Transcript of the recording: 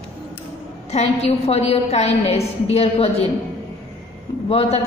Thank you for your kindness, dear cousin. बहुत।